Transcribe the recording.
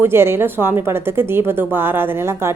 பூஜை அறையில் சுவாமி படத்துக்கு தீப தூப ஆராதனையெல்லாம் காட்டி.